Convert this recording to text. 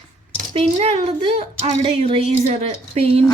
പിന്നെ ഉള്ളത് അവിടെ ഇറേസർ, പെയിൻറ്.